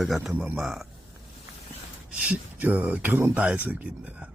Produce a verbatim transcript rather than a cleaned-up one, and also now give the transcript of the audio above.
같으면 막, 시, 저, 결혼 다 했었겠네.